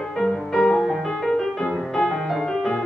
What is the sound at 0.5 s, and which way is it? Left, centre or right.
Music, centre.